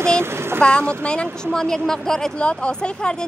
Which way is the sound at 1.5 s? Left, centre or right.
Centre.